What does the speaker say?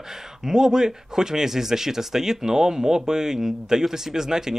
Мобы, хоть у меня здесь защита стоит, но мобы дают о себе знать, они